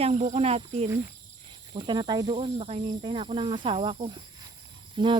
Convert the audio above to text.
Ang buko natin. Punta na tayo doon. Baka hinihintay na ako ng asawa ko. Na.